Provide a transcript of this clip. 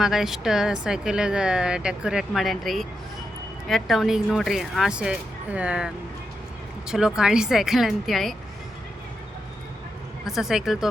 ಮಗ ಎಷ್ಟು ಸೈಕಲ್ಗೆ ಡೆಕೋರೇಟ್ ಮಾಡ್ಯಾನ್ರಿ. ಎಟ್ಟು ಅವನಿಗೆ ನೋಡ್ರಿ ಆಸೆ, ಚಲೋ ಕಾಣಲಿ ಸೈಕಲ್ ಅಂತೇಳಿ ಹೊಸ ಸೈಕಲ್.